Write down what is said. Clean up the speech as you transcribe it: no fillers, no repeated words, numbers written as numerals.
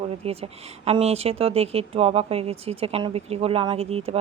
করে দিয়েছে। আমি এসে তো দেখে একটু অবাক হয়ে গেছি যে কেন বিক্রি করলো, আমাকে দিয়ে দিতে।